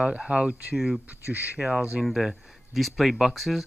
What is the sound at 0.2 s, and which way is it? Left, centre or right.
Speech, right.